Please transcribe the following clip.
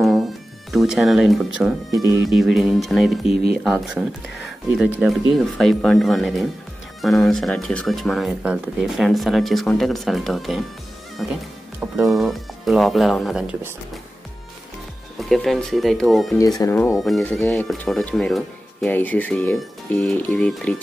2 channel inputs, ఇది DVD నుంచి, ఇది టీవీ ఆక్స్. ఇది వచ్చేటప్పటికి 5.1. ఇది మనం సెలెక్ట్ చేసుకోవచ్చు, మనం ఏది కాలుతుంది. ఫ్రంట్ సెలెక్ట్ చేసుకుంటే ఇక్కడ సెలెక్ట్ అవుతాయి. ఓకే, ఇప్పుడు లోపల ఎలా ఉన్నదని చూపిస్తాను. ఓకే ఫ్రెండ్స్, ఇదైతే ఓపెన్ చేశాను. ఓపెన్ చేసాక ఇక్కడ చూడొచ్చు మీరు ఈ ఐసీసీ ఇది 3.